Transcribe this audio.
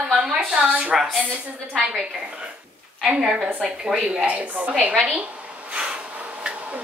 One more song, Stress. And this is the tiebreaker. I'm nervous, like, for you guys. Okay, ready?